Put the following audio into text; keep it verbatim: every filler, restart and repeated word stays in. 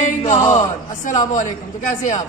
लाहौर। अस्सलाम वालेकुम। तो कैसे हैं आप?